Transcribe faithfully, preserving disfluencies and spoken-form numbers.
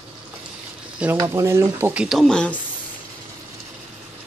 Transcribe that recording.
Pero voy a ponerle un poquito más.